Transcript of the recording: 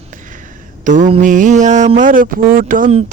তুমি আমার ফুটন্ত।